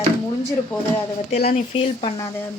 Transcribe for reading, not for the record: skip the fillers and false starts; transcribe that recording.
அது முடிஞ்சிரு போகுது, அதை பற்றியெல்லாம் நீ ஃபீல் பண்ணாத.